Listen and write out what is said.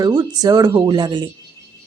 जड होऊ लागली.